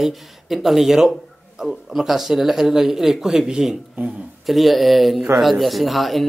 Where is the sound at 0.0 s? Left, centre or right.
Centre.